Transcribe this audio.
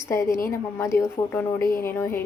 ಇದ್ದೀನಿ. ನಮ್ಮಮ್ಮ ದೇವ್ರ ಫೋಟೋ ನೋಡಿ ಏನೇನೋ.